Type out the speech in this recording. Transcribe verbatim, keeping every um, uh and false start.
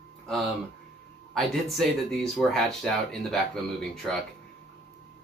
Um, I did say that these were hatched out in the back of a moving truck.